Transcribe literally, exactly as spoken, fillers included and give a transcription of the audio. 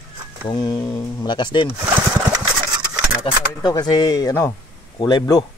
Kung malakas din. Malakas na rin to kasi ano, kulay blue.